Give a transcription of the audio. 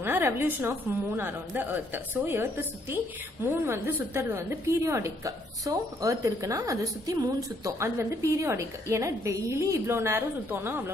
Revolution of moon around the earth. So எர்த்தை சுற்றி Moon வந்து சுத்துறது வந்து periodic. So earth இருக்குன்னா அதை சுற்றி மூன் சுத்தும், அது வந்து பீரியாடிக். ஏன்னா டெய்லி இவ்வளோ நேரம் சுத்தோம்னா அவ்வளோ.